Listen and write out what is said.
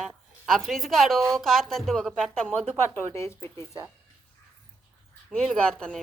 ఆ ఫ్రిడ్జ్ కాడు కారుతంటే ఒక పెట్ట మొద్దు పట్ట ఒకటి వేసి పెట్టేసా, నీళ్ళు కారుతున్నాయి.